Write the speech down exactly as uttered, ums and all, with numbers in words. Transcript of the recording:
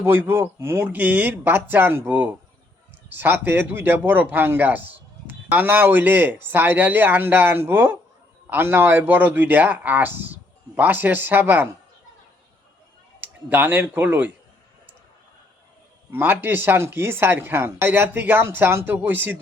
বইব। মুরগির বাচ্চা আনবো, সাথে দুইটা বড় ফাঙ্গাস। আনা হইলে চাইরালি আন্ডা আনবো, আর না হয় বড় দুইটা আঁশ। বাঁশের সাবান, ধানের খোলই, মাটির সানকি চারখান, রাতি গামছা আনতে কইছি।